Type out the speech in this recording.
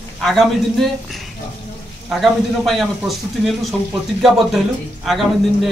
ଆଗାମୀ ଦିନ ପାଇଁ ଆମେ ପ୍ରସ୍ତୁତି ନେଲୁ, ସବୁ ପ୍ରତିଜ୍ଞାବଦ୍ଧ ହେଲୁ। ଆଗାମୀ ଦିନରେ।